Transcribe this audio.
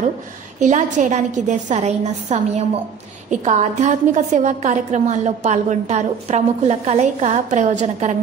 ఇలా చేయడానికి ఇదే సరైన సమయము. ఇక ఆధ్యాత్మిక సేవా కార్యక్రమాల్లో పాల్గొంటారు. ప్రముఖుల కలయిక ప్రయోజనకరంగా.